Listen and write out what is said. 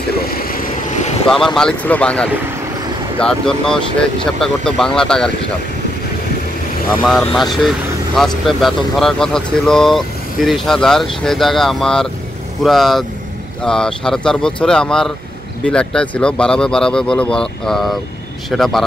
ছিল। তো আমার মালিক ছিল বাঙালি, যার জন্য সে হিসাবটা করতো বাংলা টাকার হিসাব। আমার মাসিক ফার্স্টে বেতন ধরার কথা ছিল 30,000, সে জায়গায় আমার পুরা 4.5 বছরে আমার বিল একটাই ছিল, বাড়াবে বাড়াবে বলে সেটা।